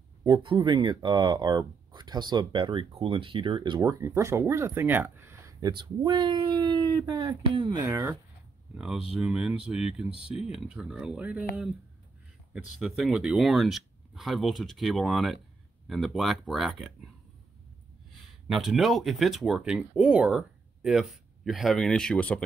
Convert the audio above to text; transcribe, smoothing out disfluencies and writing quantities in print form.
Or proving our Tesla battery coolant heater is working. First of all, where's that thing at? It's way back in there. And I'll zoom in so you can see and turn our light on. It's the thing with the orange high voltage cable on it and the black bracket. Now, to know if it's working or if you're having an issue with something